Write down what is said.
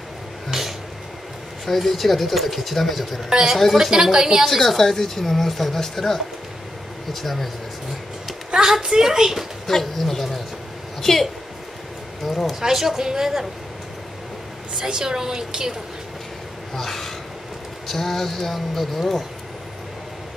はい。サイズ1が出た時1ダメージを取られる。サイズ1のこれってなんか意味あるんですか？こっちがサイズ1のモンスターを出したら1ダメージですね。あー、強い。で、今ダメージ。 9。ドロー。最初はこんぐらいだろ。最初俺も9だから。ああ、チャージドロー。